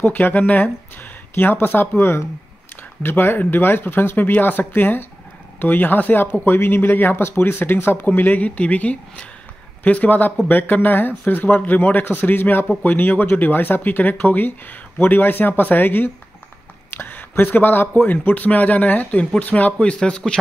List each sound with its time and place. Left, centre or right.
0.1 s speech: left; by 20.3 s centre